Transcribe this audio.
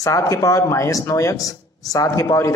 7 के power -9x, 7 के power.